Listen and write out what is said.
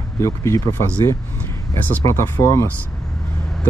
Eu que pedi para fazer. Essas plataformas.